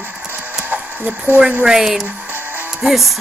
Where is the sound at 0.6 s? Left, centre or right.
Right.